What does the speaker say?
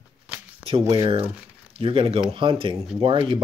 to where you're going to go hunting. Why are you